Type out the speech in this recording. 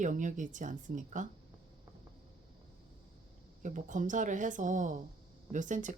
영역이지 않습니까? 이게 뭐 검사를 해서 몇 센치.